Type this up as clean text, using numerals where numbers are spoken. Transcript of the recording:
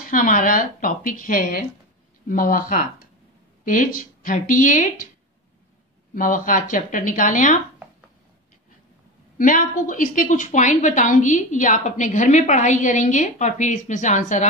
हमारा टॉपिक है मवाखात, page 38, मवाखात chapter निकालें आप। मैं आपको इसके कुछ पॉइंट बताऊंगी, या आप अपने घर में पढ़ाई करेंगे और फिर इसमें से आंसर।